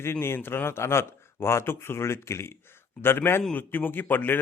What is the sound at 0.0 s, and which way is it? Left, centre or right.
A man's voice, left.